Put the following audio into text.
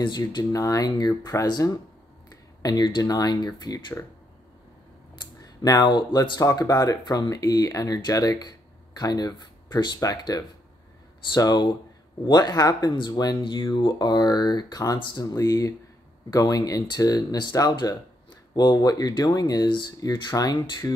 Is you're denying your present and you're denying your future. Now, let's talk about it from a energetic kind of perspective. So what happens when you are constantly going into nostalgia? Well, what you're doing is you're trying to